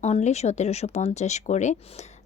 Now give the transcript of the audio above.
Only 1750 করে।